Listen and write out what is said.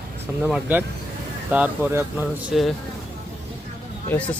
সামনে মাঠঘাট, তারপরে আপনার হচ্ছে এসএস।